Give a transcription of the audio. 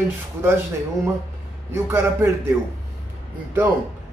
Dificuldade nenhuma e o cara perdeu. Então,